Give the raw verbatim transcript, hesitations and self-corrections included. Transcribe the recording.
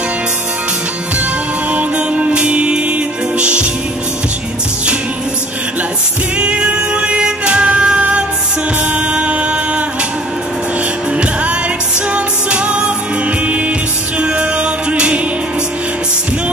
On the meadow shifted streams lie still without sound, like some soft mist of dreams. Snow.